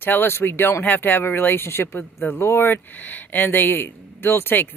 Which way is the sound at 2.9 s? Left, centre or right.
Left.